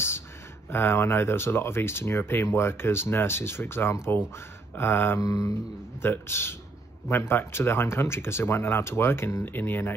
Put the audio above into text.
I know there was a lot of Eastern European workers, nurses, for example, that went back to their home country because they weren't allowed to work in the